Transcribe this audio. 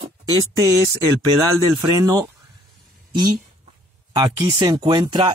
Este es el pedal del freno y aquí se encuentra